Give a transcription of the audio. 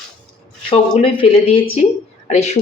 সবগুলোই ফেলে দিয়েছি। আর এই।